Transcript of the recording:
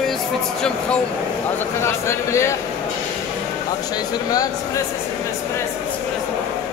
Yusef, teǧǧam xawem. Hada qa ɣas mliḥ. Aqc iselman. Sefras iselman, sefras, sefras.